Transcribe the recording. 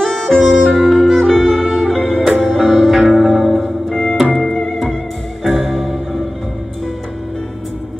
(no speech)